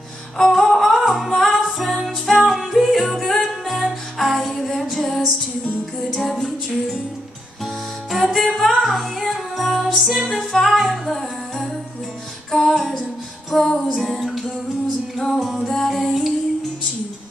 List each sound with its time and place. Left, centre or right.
0.4 s music: centre
6.2 s music: centre
10.3 s music: centre